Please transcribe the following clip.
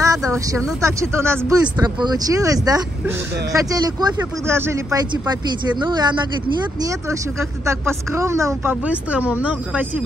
Надо, в общем, ну так что-то у нас быстро получилось, да? Ну, да. Хотели кофе, предложили пойти попить, ну и она говорит, нет, нет, в общем, как-то так по-скромному, по-быстрому, ну, спасибо.